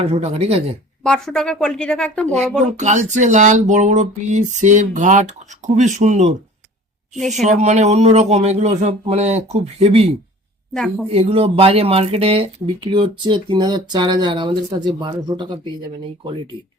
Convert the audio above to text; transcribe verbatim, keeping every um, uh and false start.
বারোশো টাকা, ঠিক আছে? বারোশো টাকা কোয়ালিটি দেখা, একদম বড় বড় একদম কালচে লাল, বড় বড় পিস, শেপ ঘাট খুবই সুন্দর। সব দেখে নাও। মানে অন্যরকম, এগুলো সব মানে খুব হেভি। দেখো। এগুলো বাইরে মার্কেটে বিক্রি হচ্ছে তিন হাজার, চার হাজার, আমাদের কাছে বারোশো টাকা পেয়ে যাবেন এই কোয়ালিটি।